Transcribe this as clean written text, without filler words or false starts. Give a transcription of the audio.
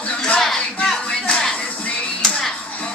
Clap, clap, clap, clap.